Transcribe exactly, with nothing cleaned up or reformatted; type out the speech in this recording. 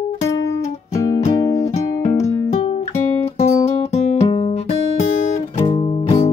(no speech)